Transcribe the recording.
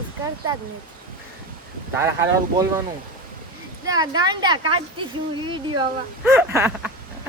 કરતા જ નથી. તારે હારું હારું બોલવાનું. ગાંડા કાઢતી છું વિડીયોમાં.